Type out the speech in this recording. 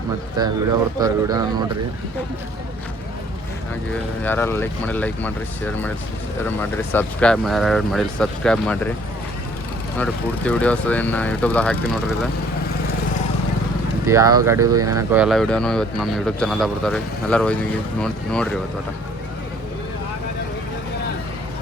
ಮತ್ತು ವಿಡಿಯೋ ಬರ್ತಾರೆ, ವಿಡಿಯೋನ ನೋಡ್ರಿ. ಹಾಗೆ ಯಾರೆಲ್ಲ ಲೈಕ್ ಮಾಡಿ ಲೈಕ್ ಮಾಡಿರಿ, ಶೇರ್ ಮಾಡಿ ಶೇರ್ ಮಾಡಿರಿ, ಸಬ್ಸ್ಕ್ರೈಬ್ ಯಾರು ಮಾಡಿಲ್ಲ ಸಬ್ಸ್ಕ್ರೈಬ್ ಮಾಡಿರಿ. ನೋಡಿರಿ, ಪೂರ್ತಿ ವಿಡಿಯೋಸ್ ಏನು ಯೂಟ್ಯೂಬ್ದಾಗ ಹಾಕ್ತೀವಿ ನೋಡ್ರಿ ಇದು. ಮತ್ತು ಯಾವ ಗಾಡಿದು ಏನೇನಕ್ಕೋ ಎಲ್ಲ ವಿಡಿಯೋನು ಇವತ್ತು ನಮ್ಮ ಯೂಟ್ಯೂಬ್ ಚಾನಲ್ದಾಗ ಬರ್ತಾರೆ. ಎಲ್ಲರೂ ಹೋಗಿ ನೋಡಿ ನೋಡ್ರಿ ಇವತ್ತು ಒಟ್ಟು.